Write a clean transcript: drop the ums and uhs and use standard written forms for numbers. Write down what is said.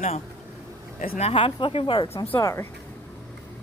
No. That's not how the fuck it works. I'm sorry.